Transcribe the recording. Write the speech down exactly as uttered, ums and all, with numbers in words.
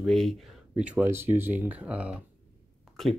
Way, which was using a clip.